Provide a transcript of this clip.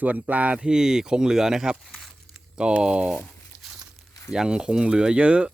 ส่วนปลาที่คงเหลือนะครับ ก็ ยังคงเหลือเยอะ